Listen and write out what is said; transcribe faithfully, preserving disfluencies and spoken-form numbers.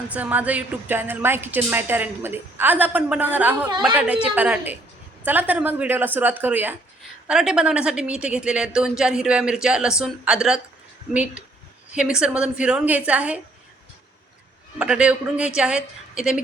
माझं YouTube channel my kitchen my टॅलेंटमध्ये आज आपण बनवणार आहोत बटाट्याचे पराठे. चला तर मग व्हिडिओला सुरुवात करूया. पराठे बनवण्यासाठी मी इथे घेतलेले आहेत दोन चार हिरव्या मिरच्या, लसूण, अद्रक, मीठ. हे मिक्सरमधून फिरवून घ्यायचं आहे. बटाटे उकडून घ्यायचे आहेत. इथे मी.